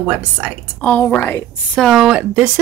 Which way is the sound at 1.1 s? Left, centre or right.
Left.